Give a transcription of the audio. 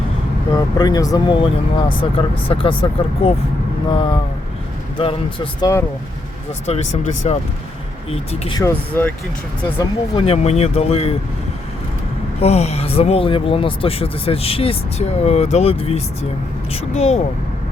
Прийняв замовлення на Сакарков на Дарницю Стару за 180. І тільки що закінчив це замовлення, мені дали. О, замовлення було на 166, дали 200. Чудово.